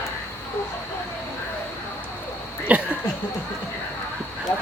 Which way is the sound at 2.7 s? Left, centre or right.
Centre.